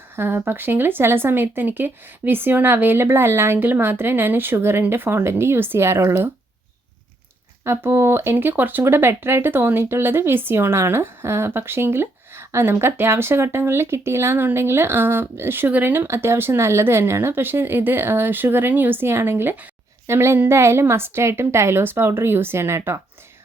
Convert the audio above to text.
പക്ഷേങ്കിൽ ചില സമയത്ത് എനിക്ക് വിസിയോൺ അവൈലബിൾ അല്ലെങ്കിൽ മാത്രമേ ഞാൻ ഷുഗറിന്റെ ഫോണ്ടൻറ്റ് യൂസ് ചെയ്യാറുള്ളൂ. അപ്പോൾ എനിക്ക് കുറച്ചും കൂടെ ബെറ്ററായിട്ട് തോന്നിയിട്ടുള്ളത് വിസിയോണാണ്. പക്ഷേങ്കിൽ നമുക്ക് അത്യാവശ്യ ഘട്ടങ്ങളിൽ കിട്ടിയില്ല എന്നുണ്ടെങ്കിൽ ഷുഗറിനും അത്യാവശ്യം നല്ലത് തന്നെയാണ്. പക്ഷേ ഇത് ഷുഗറിന് യൂസ് ചെയ്യുകയാണെങ്കിൽ നമ്മൾ എന്തായാലും മസ്റ്റായിട്ടും ടൈലോസ് പൗഡർ യൂസ് ചെയ്യണം കേട്ടോ.